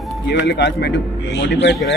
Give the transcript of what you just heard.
ये वाले कांच मॉडिफाइड कराया।